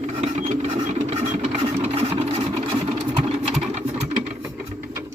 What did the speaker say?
(no speech)